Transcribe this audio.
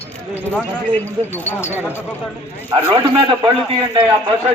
ఆ రోడ్డు మీద బళ్ళు తీయండి. ఆ బస్సు.